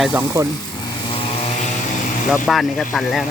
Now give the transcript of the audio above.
สองคน รอบบ้านนี่ก็ตัดแล้วนะ